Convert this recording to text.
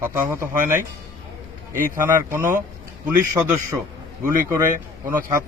হতাহত হয় নাই। এই থানার কোনো পুলিশ সদস্য গুলি করে কোনো ছাত্র।